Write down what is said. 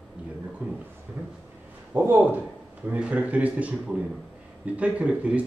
Jednako 0. Ovo ovde vam je karakteristični polinom. I taj karakteristični